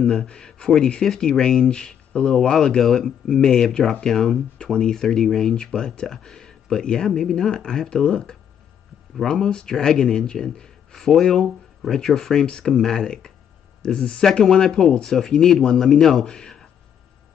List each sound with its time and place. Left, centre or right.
0.0 s a man's voice: centre